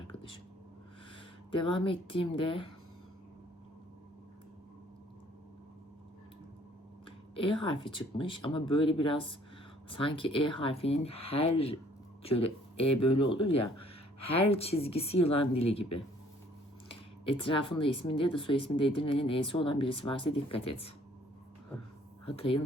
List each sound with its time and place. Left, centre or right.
0.1 s a sound: centre
1.5 s speech: centre
7.6 s speech: centre
16.9 s a sound: centre
17.7 s speech: centre
22.3 s speech: centre